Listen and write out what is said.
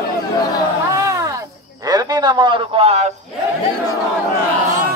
हेर्दिन म अरूको आस।